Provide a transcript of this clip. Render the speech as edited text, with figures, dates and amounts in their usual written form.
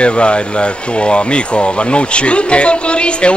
Il tuo amico Vannucci, che è un